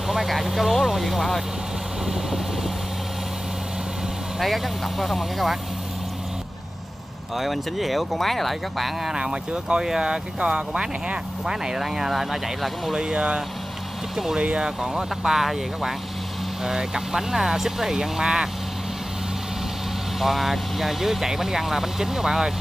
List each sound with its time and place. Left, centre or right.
0.5 s speech: centre
2.0 s vehicle: centre
4.4 s speech: centre
7.3 s speech: centre
9.1 s speech: right
11.8 s speech: centre
12.9 s speech: right
14.1 s speech: centre
14.4 s speech: right
20.2 s speech: centre